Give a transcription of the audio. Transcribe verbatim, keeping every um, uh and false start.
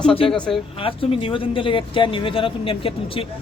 सध्या कसं आहे? आज तुम्ही निवेदन दिले, त्या निवेदनातून नेमक्या तुमची.